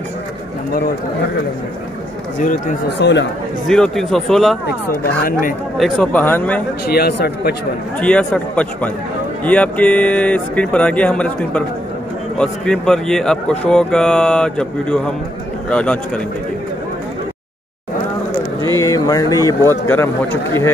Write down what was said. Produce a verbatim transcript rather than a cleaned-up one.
Number और zero तीन सौ सोलह। जीरो तीन सौ सोलह। एक सौ बहानवे। एक सौ बहानवे। छियासठ पचपन। छियासठ पचपन। ये आपके स्क्रीन पर आ गया, हमारे स्क्रीन पर, और स्क्रीन पर ये आपको शो होगा जब वीडियो हम लॉन्च करेंगे। जी जी मंडी बहुत गर्म हो चुकी है।